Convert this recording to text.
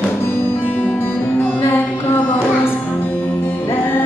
Megkavar az élet.